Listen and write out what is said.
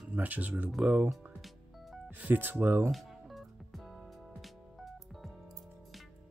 Matches really well, fits well.